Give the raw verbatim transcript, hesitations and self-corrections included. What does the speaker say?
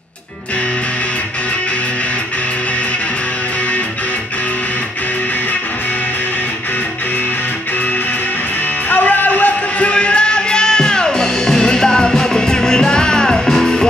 All right, welcome to Relive, yeah! Welcome to Relive, welcome to Relive.